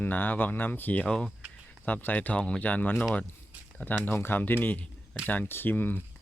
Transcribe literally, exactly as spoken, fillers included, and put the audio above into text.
นาวังน้ำเขียว ทรัพย์ไสทองของอาจารย์มโนดอาจารย์ทองคำที่นี่ อาจารย์คิม